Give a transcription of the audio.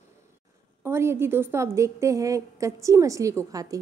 और यदि दोस्तों आप देखते हैं कच्ची मछली को खाते